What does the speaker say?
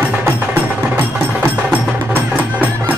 (no speech)